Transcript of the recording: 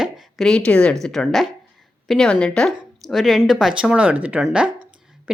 Great ചെയ്ത് എടുത്തിട്ടുണ്ട്. പിന്നെ വന്നിട്ട് ഒരു 2 പച്ചമുളക് എടുത്തിട്ടുണ്ട്.